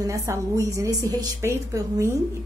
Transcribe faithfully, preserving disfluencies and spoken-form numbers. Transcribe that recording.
Nessa luz e nesse respeito por mim.